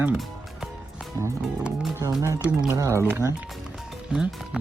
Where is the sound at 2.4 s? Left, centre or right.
Centre.